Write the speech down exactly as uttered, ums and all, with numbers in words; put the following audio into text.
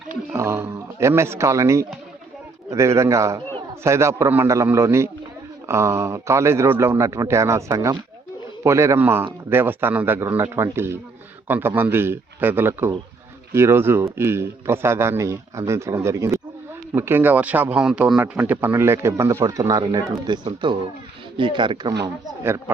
ఆ, MS colony, అదేవిధంగా సైదాపురం మండలంలోని ఆ, కాలేజ్ రోడ్లో ఉన్నటువంటి అనాథ సంఘం, పోలేరమ్మ దేవస్థానం దగ్గర ఉన్నటువంటి కొంతమంది పేదలకు ఈరోజు ఈ ప్రసాదాన్ని అందించడం జరిగింది. ముఖ్యంగా వర్షాభావంతో ఉన్నటువంటి పనులు లేక ఇబ్బంది పడుతున్నారనేటువంటి ఉద్దేశంతో ఈ కార్యక్రమం ఏర్పాటు.